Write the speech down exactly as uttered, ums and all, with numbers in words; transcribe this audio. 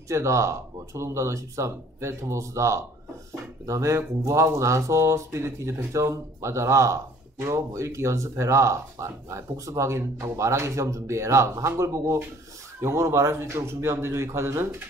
숙제다. 뭐 초등단어 십삼, vegetables다. 그 다음에 공부하고 나서 스피드 퀴즈 백 점 맞아라. 고요. 뭐 읽기 연습해라. 마- 아, 복습 확인하고 말하기 시험 준비해라. 그럼 한글 보고 영어로 말할 수 있도록 준비하면 되죠. 이 카드는.